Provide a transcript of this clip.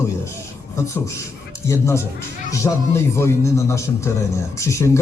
No cóż, jedna rzecz. Żadnej wojny na naszym terenie. Przysięgam.